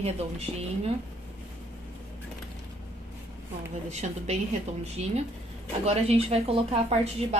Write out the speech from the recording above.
Redondinho. Ó, vai deixando bem redondinho. Agora a gente vai colocar a parte de baixo.